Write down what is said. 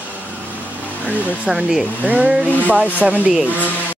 30 by 78. 30 by 78.